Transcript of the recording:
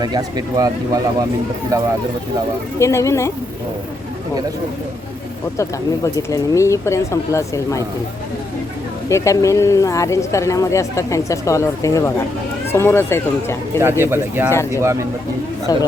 Gas पेटवा, दिवा लावा, मेणबत्ती लावा, अगरबत्ती लावा. हे नवीन आहे. हो, गेल्या वर्षी. होतं का? मी बघितलं नाही. मी येईपर्यंत संपलं असेल, माहिती नाही. ते काय मेन अरेंज करण्यामध्ये असतात त्यांच्या स्टॉलवरती. हे बघा, समोरच आहे तुमच्या. ते लगेच चार्जेबल आहे. गॅस, दिवा, मेणबत्ती. सगळं.